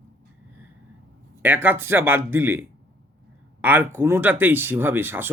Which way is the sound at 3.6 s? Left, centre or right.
Centre.